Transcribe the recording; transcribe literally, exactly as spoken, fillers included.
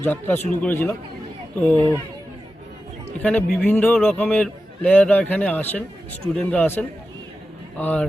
যাত্রা শুরু করেছিলাম। তো এখানে বিভিন্ন রকমের প্লেয়াররা এখানে আসেন, স্টুডেন্টরা আসেন আর।